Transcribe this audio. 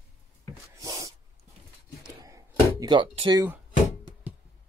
You got two